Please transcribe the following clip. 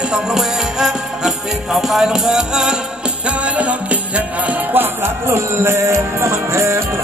ต้องระแวงหักเพลงเก่าไปลงเธอ เธอแล้วน้องกินแค่ความรักรุนแรงแล้วมันแพ้